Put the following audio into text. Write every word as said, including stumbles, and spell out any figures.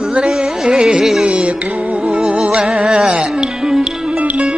来过哎。